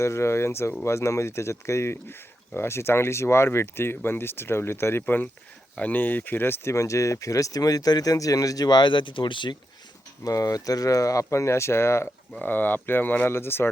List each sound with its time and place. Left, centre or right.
0.0 s speech: left
6.7 s speech: left
10.2 s speech: left
12.4 s speech: left